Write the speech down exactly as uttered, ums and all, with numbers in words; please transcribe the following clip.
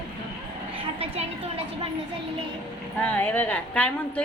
हाताची आणि तोंडाची भांडणं झालेली आहेत. हा, हे बघा काय म्हणतोय.